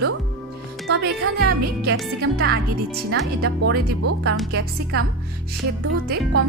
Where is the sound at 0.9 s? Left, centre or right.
Right.